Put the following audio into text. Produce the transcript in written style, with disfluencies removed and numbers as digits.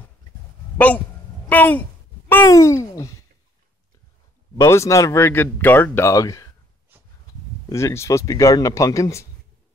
Bo! Bo! Bo! Bo's not a very good guard dog. Is it supposed to be guarding the pumpkins?